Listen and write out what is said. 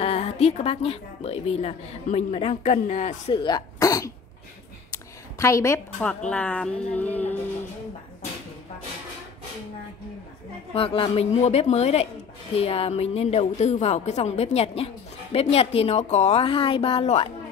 Tiếc các bác nhé, bởi vì là mình mà đang cần sự thay bếp hoặc là mình mua bếp mới đấy thì mình nên đầu tư vào cái dòng bếp Nhật nhé. Bếp Nhật thì nó có 2-3 loại.